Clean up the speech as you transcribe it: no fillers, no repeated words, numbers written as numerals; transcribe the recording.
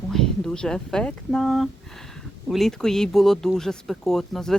Ой, дуже ефектна. Влітку їй було дуже спекотно. З